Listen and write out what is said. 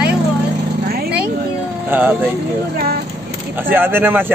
I will. Thank you. Ah, thank you. Ah, si ate naman, si